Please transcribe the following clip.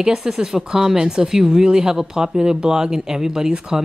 I guess this is for comments. So if you really have a popular blog and everybody's commenting,